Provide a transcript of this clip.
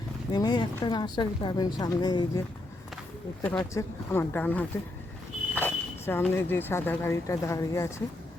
নেমেই একটা নার্সারি পাবেন সামনে, এই যে দেখতে পাচ্ছেন আমার ডান হাতে সামনে যে সাদা গাড়িটা দাঁড়িয়ে আছে।